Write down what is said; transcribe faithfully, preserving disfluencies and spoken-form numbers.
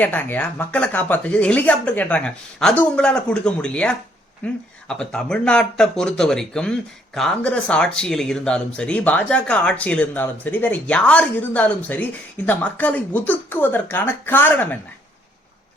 கேட்டாங்கயா, மக்களை காப்பாத்து ஹெலிகாப்டர் கேட்டாங்க, அது உங்களால கொடுக்க முடியலையா? ம்? அப்ப தமிழ்நாட்டை பொறுத்த வரைக்கும் காங்கிரஸ் ஆட்சியில் இருந்தாலும் சரி, பாஜக ஆட்சியில் இருந்தாலும் சரி, வேற யார் இருந்தாலும் சரி, இந்த மக்களை ஒதுக்குவதற்கான காரணம் என்ன?